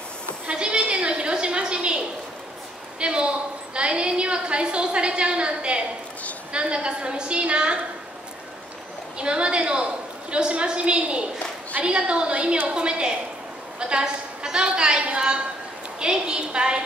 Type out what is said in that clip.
初めての広島市民。でも来年には改装されちゃうなんて、なんだか寂しいな。今までの広島市民にありがとうの意味を込めて、私、片岡愛美は元気いっぱい。